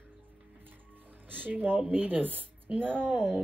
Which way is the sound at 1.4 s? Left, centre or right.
Right.